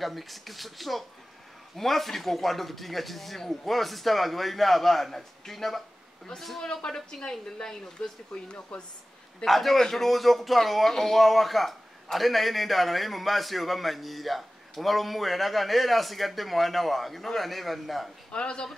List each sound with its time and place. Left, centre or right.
0.0 s a man's voice: centre
6.6 s speech: centre
9.5 s a man's voice: centre
18.3 s speech: left